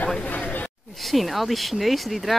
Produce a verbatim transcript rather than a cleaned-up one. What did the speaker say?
Mooi. We zien al die Chinezen die dragen.